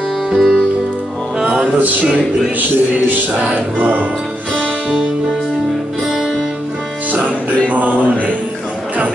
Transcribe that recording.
On the sleeping city sidewalk, Sunday morning.